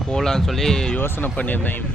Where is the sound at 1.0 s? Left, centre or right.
Left.